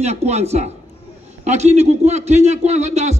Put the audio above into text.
Kwanza, lakini kukua Kenya Kwanza does.